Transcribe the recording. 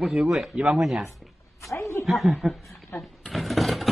不吹贵，1万块钱。哎呀。